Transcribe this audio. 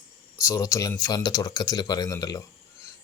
സൂറത്തുൽ അൻഫാലിന്റെ തുടക്കത്തിൽ പറയുന്നുണ്ടല്ലോ.